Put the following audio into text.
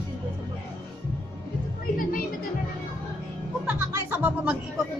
Punta ka kayo sa baba mag-ikot.